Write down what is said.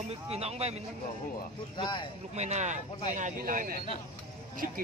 Pi nong bai min. Luk mai na, mai na ju.